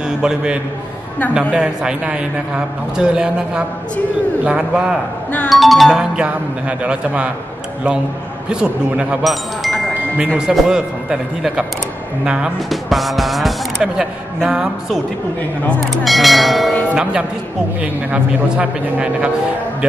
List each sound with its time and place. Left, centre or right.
0.2 s a man's voice: centre
5.5 s speech: centre
6.8 s a man's voice: centre
8.5 s a man's voice: centre
9.2 s speech: centre
10.1 s a man's voice: centre
16.0 s speech: centre
16.9 s a man's voice: centre